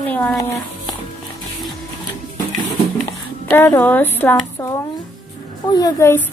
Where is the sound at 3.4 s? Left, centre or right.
Centre.